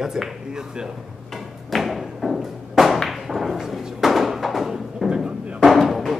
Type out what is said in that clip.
やつやろ。いいやつやろ。